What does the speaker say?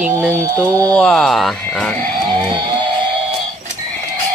อีกหนึ่งตัว นี่